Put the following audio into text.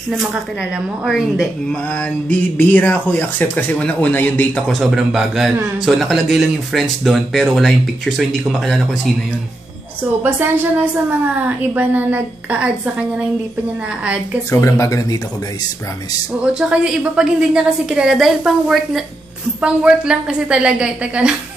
Na makakilala mo or hindi? Bihira ako i-accept kasi una-una yung data ko sobrang bagal. So nakalagay lang yung friends doon pero wala yung picture, so hindi ko makilala kung sino yun. So, pasensya na sa mga iba na nag-a-add sa kanya na hindi pa niya na-add kasi Sobrang bagal ng data ko, guys, promise. Oo, tsaka yung iba pag hindi niya kasi kilala dahil pang work lang kasi talaga. Teka lang.